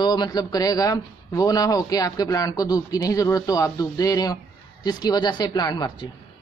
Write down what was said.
मतलब करेगा, वो ना हो कि आपके प्लांट को धूप की नहीं ज़रूरत तो आप धूप दे रहे हो, जिसकी वजह से प्लांट मर जाए।